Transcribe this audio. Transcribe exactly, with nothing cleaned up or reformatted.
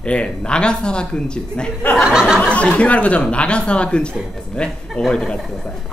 えー、長澤くんちですね。えー、ちびまる子ちゃんの長澤くんちと言いますのでね、覚えて帰ってください。